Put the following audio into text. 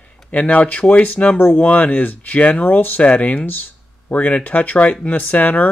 And now choice number 1 is General Settings. We're going to touch right in the center.